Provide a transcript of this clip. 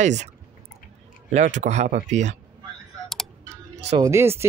Guys, leo tuko hapa pia. So this.